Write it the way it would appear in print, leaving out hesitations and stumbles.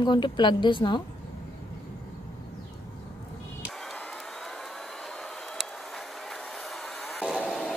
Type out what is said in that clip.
I'm going to plug this now.